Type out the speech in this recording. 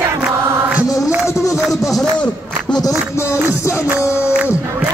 إحنا ولاد مغرب أحرار وطردنا الاستعمار.